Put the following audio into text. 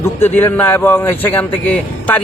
ঢুকতে দিলেন না এবং সেখান থেকে তাড়িয়ে।